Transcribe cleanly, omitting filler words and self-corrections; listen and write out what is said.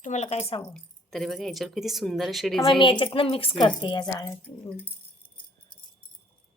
तुम्हाला काय सांगू? तरी बघा, याच्यावर किती सुंदर अशी थांबा, मी डिझाईन आहे. याच्यातनं मिक्स करते या जाळ्यात.